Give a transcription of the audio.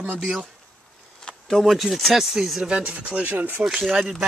Mobile. Don't want you to test these in event of a collision. Unfortunately, I did.